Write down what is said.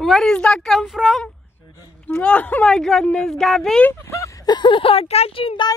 Where is that come from? Oh my goodness, Gabby! Catching that.